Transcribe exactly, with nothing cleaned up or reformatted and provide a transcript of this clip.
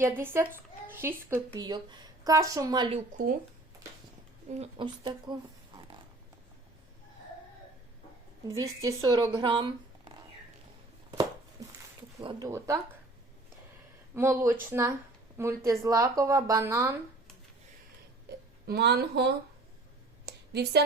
п'ятдесят шість копійок. Кашу малюку. Ну, ось таку. двісті сорок грам. Покладу отак. Молочна мультизлакова, банан, манго. Вівсяна.